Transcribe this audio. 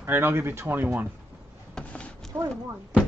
All right, I'll give you 21. 21.